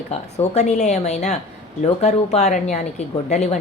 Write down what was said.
శోకనిలయమైన లోకరూపారణ్యానికి గొడ్డలి.